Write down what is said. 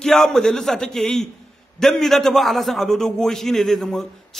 Gaskiya majalisa take yi, dan me za ta ba Alhassan Ado Doguwa shine zai zama?